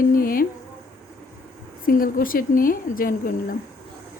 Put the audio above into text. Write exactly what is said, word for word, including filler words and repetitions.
নিয়ে single crochet নিয়ে join করে নিলাম।